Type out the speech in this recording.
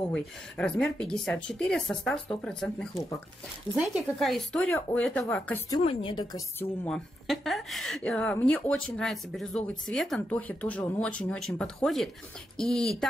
Размер 54, состав стопроцентный хлопок. Знаете, какая история у этого костюма не до костюма? Мне очень нравится бирюзовый цвет, Антохе тоже он очень-очень подходит. И